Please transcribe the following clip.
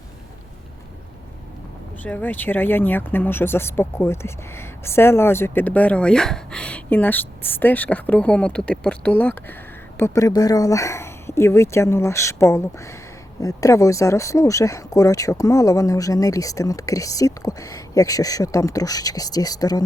Вже вечір, а я ніяк не можу заспокоїтись. Все лазю, підбираю. І на стежках кругом тут і портулак поприбирала, і витягнула шпалу. Травою заросло вже, курочок мало, вони вже не лізтимуть крізь сітку, якщо що там трошечки з тієї сторони.